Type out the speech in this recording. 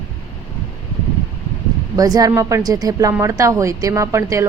બજારમાં પણ જે થેપલા મળતા હોય તેમાં પણ તે.